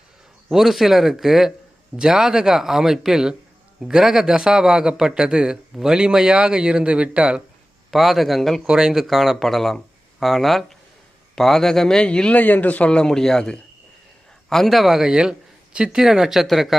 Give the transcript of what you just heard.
ஒரு சிலருக்கு ஜாதக அமைப்பில் கிரக தசாவாகப்பட்டது வலிமையாக இருந்துவிட்டால் பாதகங்கள் குறைந்து காணப்படலாம். ஆனால் பாதகமே இல்லை என்று சொல்ல முடியாது. அந்த வகையில் சித்திர நட்சத்திரக்காரர்கள்.